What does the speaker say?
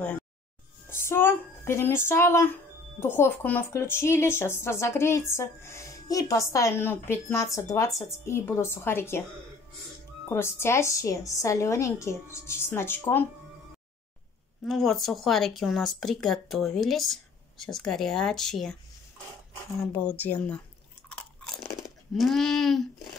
Все, перемешала. Духовку мы включили. Сейчас разогреется. И поставим минут 15-20. И будут сухарики хрустящие, солененькие, с чесночком. Ну вот, сухарики у нас приготовились. Сейчас горячие. Обалденно.